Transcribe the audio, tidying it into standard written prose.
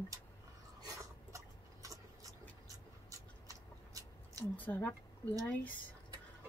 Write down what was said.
Ang sarap, guys.